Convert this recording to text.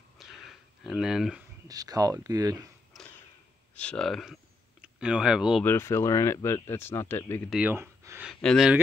And then just call it good. So it'll have a little bit of filler in it, but that's not that big a deal. And then I